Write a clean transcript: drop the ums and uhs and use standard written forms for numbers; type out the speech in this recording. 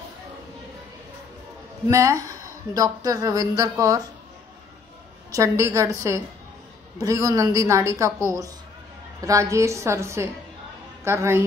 मैं डॉक्टर रविंदर कौर चंडीगढ़ से भृगुनंदी नाड़ी का कोर्स राजेश सर से कर रही।